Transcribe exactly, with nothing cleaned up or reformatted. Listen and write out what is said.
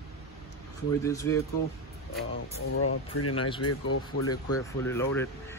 for this vehicle. Uh, overall, pretty nice vehicle, fully equipped, fully loaded.